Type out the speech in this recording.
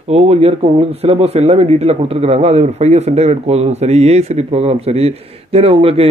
ஒவ்வொரு இயருக்கும் உங்களுக்கு சிலபஸ் எல்லாமே டீட்டெயிலாக கொடுத்துருக்காங்க. அதே மாதிரி 5 இயர்ஸ் இன்டகிரேட் கோர்ஸும் சரி, ஏஐசிடி ப்ரோக்ராம் சரி, தென் உங்களுக்கு.